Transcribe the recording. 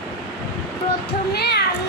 প্রথমে আমি।